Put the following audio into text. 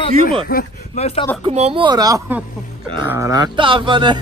Aqui, mano. Nós tava com uma moral. Caraca. Tava, né?